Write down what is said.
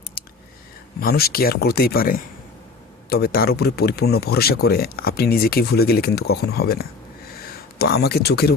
মানুষ কেয়ার করতেই পারে, তবে তার উপরে পরিপূর্ণ ভরসা করে আপনি নিজেকেই ভুলে গেলে কিন্তু কখনো হবে না। তো আমাকে চোখের।